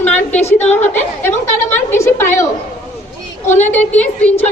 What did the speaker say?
Mark বেশি দেওয়া হবে এবং তারা মার্ক বেশি পায়ও। ওনাদের দিয়ে স্ক্রিনশট।